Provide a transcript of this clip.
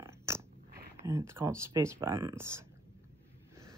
And it's called Space Buns.